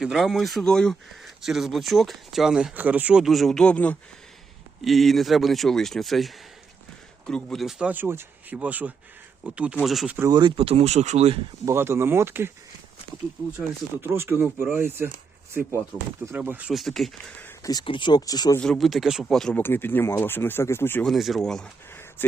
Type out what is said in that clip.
Під рамою сюдою, через блочок, тяне хорошо, дуже удобно і не треба нічого лишнього. Цей крюк будемо стачувати, хіба що отут може щось приварити, тому що коли багато намотки, то тут виходить, то трошки воно впирається в цей патрубок. То треба щось таке, якийсь крючок чи щось зробити, таке, щоб патрубок не піднімало, щоб на всякий случай його не зірвало. Цей.